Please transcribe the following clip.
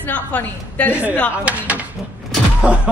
Not funny. That is not funny.